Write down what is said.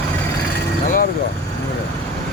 நல்லாயிருக்கும்.